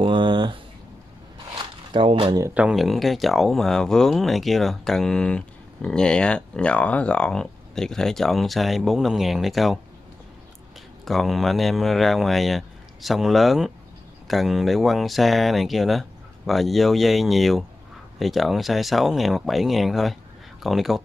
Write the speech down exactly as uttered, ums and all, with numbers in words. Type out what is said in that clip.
Câu mà trong những cái chỗ mà vướng này kia rồi cần nhẹ, nhỏ, gọn thì có thể chọn size bốn năm ngàn để câu. Còn mà anh em ra ngoài sông lớn cần để quăng xa này kia đó và vô dây nhiều thì chọn size sáu ngàn hoặc bảy ngàn thôi. Còn đi câu.